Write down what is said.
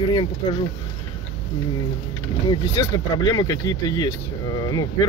Вернем, покажу. Ну, естественно, проблемы какие-то есть. Ну, в первую